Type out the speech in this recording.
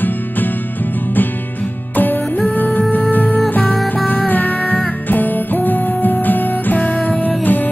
このままと答え。